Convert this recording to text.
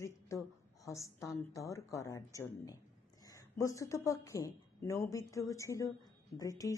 কর্তৃত্ব হস্তান্তর করার জন্যে। বস্তুতপক্ষে নৌবিদ্রোহ ছিল ব্রিটিশ।